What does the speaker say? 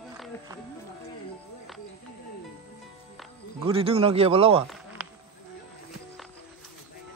गोदै दंना गैयाबा लावा?